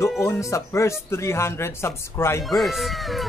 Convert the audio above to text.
Doon sa first 300 subscribers.